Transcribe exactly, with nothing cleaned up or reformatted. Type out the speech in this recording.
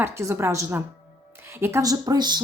Карті зображена, яка вже пройшла.